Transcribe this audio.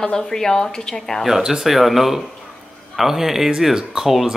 Below for you all to check out. Yo, just so you all know, out here in AZ is cold as